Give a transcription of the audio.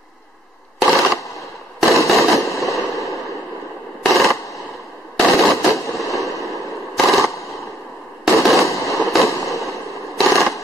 (no speech)